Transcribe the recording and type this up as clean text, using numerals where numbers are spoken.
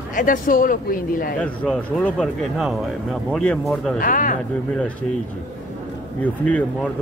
È da solo quindi lei? Da solo perché no, mia moglie è morta nel 2016, mio figlio è morto.